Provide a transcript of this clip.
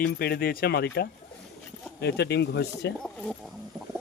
ডিম পেড়ে দিয়েছে মাদিটা, এই তো ডিম ঘষছে।